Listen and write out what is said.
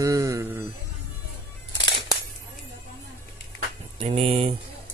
Ini.